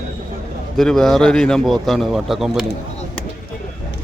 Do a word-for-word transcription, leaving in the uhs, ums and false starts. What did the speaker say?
ഇതൊരു വേറൊരു ഇനം പോത്താണ്, വട്ടക്കൊമ്പന്.